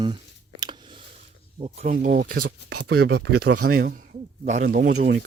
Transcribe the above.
뭐 그런 거 계속 바쁘게 바쁘게 돌아가네요. 날은 너무 좋으니까.